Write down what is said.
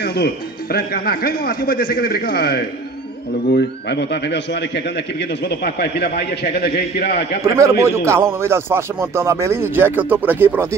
Branca na canhota e vai descer aquele brigar. Valeu, boi. Vai botar Velho Soares chegando aqui, nos do Parque Pai Filha Bahia, chegando aqui em Piraca. Primeiro boi do Carlão no meio das faixas, montando a Beline Jack. Eu tô por aqui prontinho.